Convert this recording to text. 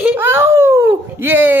Au! Ye.